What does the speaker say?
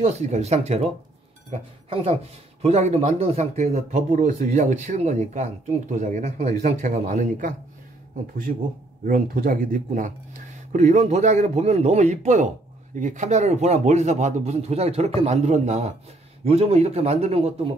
찍었으니까 유상체로. 그러니까 항상 도자기를 만든 상태에서 더불어서 유약을 치는 거니까 중국 도자기는 항상 유상체가 많으니까 한번 보시고 이런 도자기도 있구나. 그리고 이런 도자기를 보면 너무 이뻐요. 이게 카메라를 보나 멀리서 봐도 무슨 도자기 저렇게 만들었나. 요즘은 이렇게 만드는 것도 뭐.